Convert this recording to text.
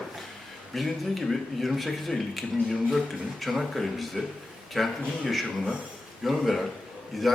Bilindiği gibi 28 Eylül 2024 günü Çanakkale'mizde kentlinin yaşamına yön veren